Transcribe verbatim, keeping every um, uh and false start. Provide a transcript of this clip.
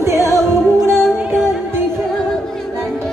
定有人等伫遐。来。